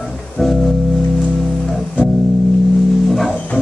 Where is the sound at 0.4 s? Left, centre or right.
Centre.